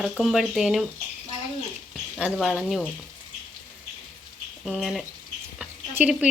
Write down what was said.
വറുക്കുമ്പോഴത്തേനും അത് വളഞ്ഞു പോകും. ഇങ്ങനെ ഇച്ചിരി.